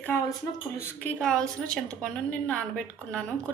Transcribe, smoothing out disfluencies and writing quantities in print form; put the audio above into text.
కావాల్సిన పులుసుకి కావాల్సిన చింతపండుని నేను నానబెట్టుకున్నాను.